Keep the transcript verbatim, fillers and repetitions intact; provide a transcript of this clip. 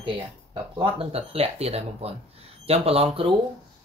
គេតែផ្លាត់នឹងតែធ្លាក់ទៀតហើយបងប្អូន។ អញ្ចឹងប្រឡងគ្រូ។